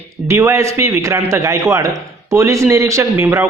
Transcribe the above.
DYSP Vikrant Gaikwad, police निरीक्षक भीमराव.